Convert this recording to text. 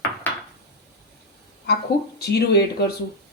આખું જીરું એડ કરશું.